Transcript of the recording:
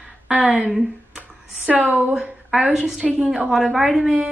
So I was just taking a lot of vitamins.